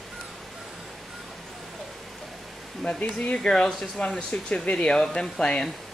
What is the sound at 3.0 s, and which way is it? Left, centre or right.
Speech, left.